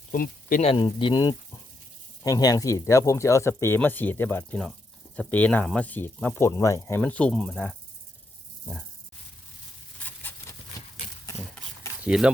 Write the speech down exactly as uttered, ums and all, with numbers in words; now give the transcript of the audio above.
ผมเป็นอันดิน แห้งๆสิเดี๋ยวผมจะเอาสเปรย์มาฉีดได้บัดพี่น้องสเปรย์น้ำมาฉีดมาพ่นไว้ให้มันซุ่มนะ นะ ฉีดแล้ว